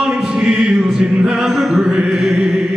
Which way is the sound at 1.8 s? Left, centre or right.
Centre.